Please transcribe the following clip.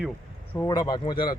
થોડા ભાગમાં જરા.